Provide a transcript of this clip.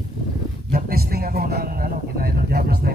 Nag-testing ako ng ano, kina Idol Jabers na.